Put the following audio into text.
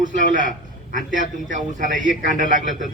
ऊस लावला आणि त्या तुमच्या ऊसाला एक कांडा लागला तर.